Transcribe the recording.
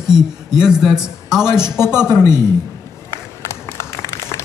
Jezdec Aleš Opatrný.